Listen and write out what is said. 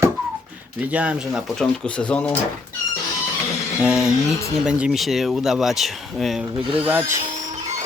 Wiedziałem, że na początku sezonu nic nie będzie mi się udawać wygrywać.